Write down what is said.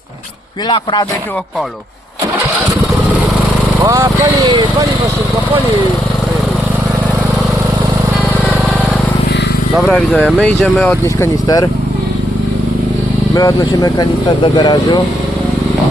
Chwila prawdy czy w polu. O, pali, pali maszynko, pali. Dobra widzowie, my idziemy odnieść kanister. My odnosimy kanister do garażu.